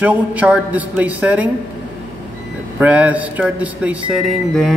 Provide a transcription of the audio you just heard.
Show chart display setting. Press chart display setting, then.